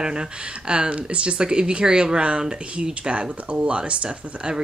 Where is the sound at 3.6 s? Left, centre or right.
Right.